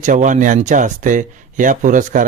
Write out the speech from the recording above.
चव्हाण यांच्या हस्ते या पुरस्कार.